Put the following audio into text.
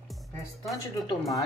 Restante do tomate.